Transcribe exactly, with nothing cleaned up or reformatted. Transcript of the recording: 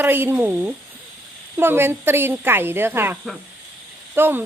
ตีนหมู บ่แม่นตีนไก่เด้อค่ะ ต้ม